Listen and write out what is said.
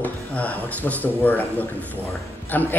What's the word I'm looking for? I'm